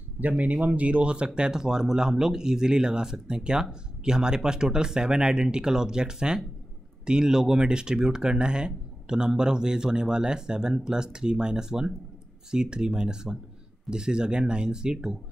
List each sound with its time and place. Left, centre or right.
0.4 s speech: right